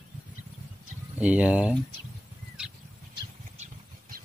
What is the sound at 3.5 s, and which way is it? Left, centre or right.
Vehicle, right.